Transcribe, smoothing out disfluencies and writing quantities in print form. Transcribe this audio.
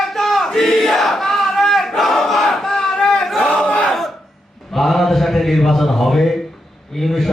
বাংলাদেশে একটা নির্বাচন হবে। ইউনূস।